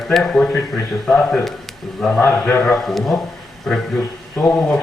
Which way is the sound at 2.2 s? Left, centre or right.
Left.